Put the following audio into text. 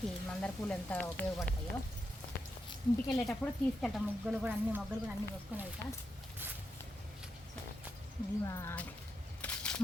ఈ మందార పూలు ఎంత ఉపయోగపడతాయో. ఇంటికి వెళ్ళేటప్పుడు తీసుకెళ్తాం. మొగ్గలు కూడా అన్ని కోసుకొని వెళ్తా. ఇది మా.